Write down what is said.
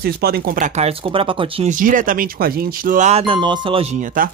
Vocês podem comprar cartas, comprar pacotinhos diretamente com a gente lá na nossa lojinha, tá?